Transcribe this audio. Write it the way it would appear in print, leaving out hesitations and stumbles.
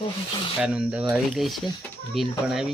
કાનૂન દવા આવી ગઈ છે, બિલ પણ આવી.